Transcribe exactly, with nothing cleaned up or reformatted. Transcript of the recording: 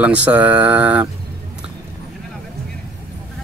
Lang sa.